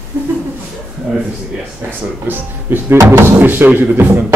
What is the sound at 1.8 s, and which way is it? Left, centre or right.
Speech, right.